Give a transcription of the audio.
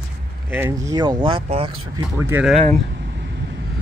And Yale lockbox for people to get in.